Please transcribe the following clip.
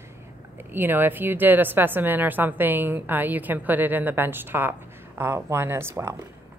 You know, if you did a specimen or something, you can put it in the benchtop one as well.